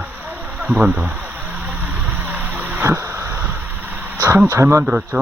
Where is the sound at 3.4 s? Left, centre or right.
Right.